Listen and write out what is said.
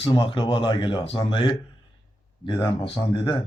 Kısım akrabalar geliyor Hasan dayı. Dedem Hasan dede.